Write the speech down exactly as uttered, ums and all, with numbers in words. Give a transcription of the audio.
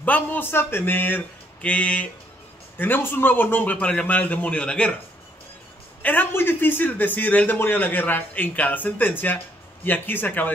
Vamos a tener que... Tenemos un nuevo nombre para llamar al demonio de la guerra. Era muy difícil decir el demonio de la guerra en cada sentencia, y aquí se acaba de